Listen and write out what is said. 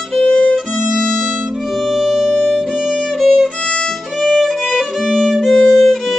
(no speech)